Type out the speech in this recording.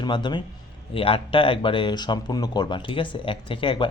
মাধ্যমে এই আর্টটা একবারে সম্পূর্ণ করবা, ঠিক আছে? এক থেকে একবার।